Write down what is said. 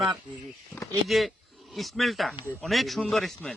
এই যে স্মেলটা অনেক সুন্দর স্মেল।